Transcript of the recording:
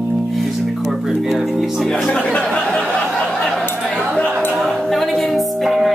These are the corporate VIP seats. I want to get in spinning.